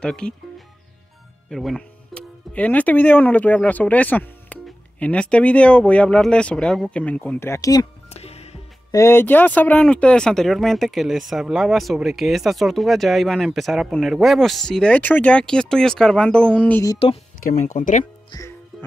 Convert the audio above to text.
Aquí. Pero bueno, en este video no les voy a hablar sobre eso. En este video voy a hablarles sobre algo que me encontré aquí. Ya sabrán ustedes anteriormente que les hablaba sobre que estas tortugas ya iban a empezar a poner huevos. Y de hecho ya aquí estoy escarbando un nidito que me encontré.